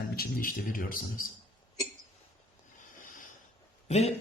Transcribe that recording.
Biçimde işte veriyorsunuz. Ve